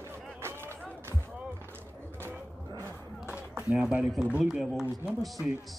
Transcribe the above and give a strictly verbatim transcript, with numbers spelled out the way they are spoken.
Now batting for the Blue Devils, number six,